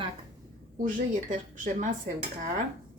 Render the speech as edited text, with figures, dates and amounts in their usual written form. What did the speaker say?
Tak, użyję także masełka.